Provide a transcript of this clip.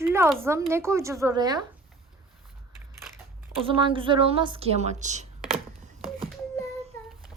Lazım. Ne koyacağız oraya? O zaman güzel olmaz ki yamaç.